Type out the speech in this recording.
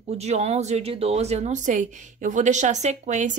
O de 11, o de 12, eu não sei. Eu vou deixar a sequência.